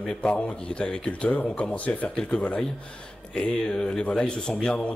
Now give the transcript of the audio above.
Mes parents, qui étaient agriculteurs, ont commencé à faire quelques volailles et les volailles se sont bien vendues.